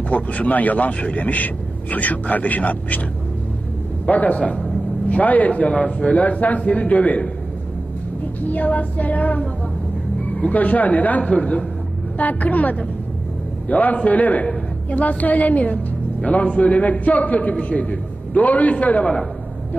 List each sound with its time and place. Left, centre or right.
0.1 s speech: left
4.0 s a man's voice: left
4.4 s a man's voice: left
5.2 s speech: left
8.4 s music: left
10.5 s speech: left
12.2 s music: left
14.9 s speech: left